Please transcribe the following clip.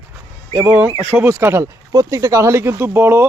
এবং সবুজ কাঁঠাল। প্রত্যেকটা কাঁঠালই কিন্তু বড়।